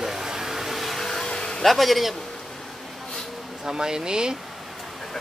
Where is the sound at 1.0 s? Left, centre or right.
Centre.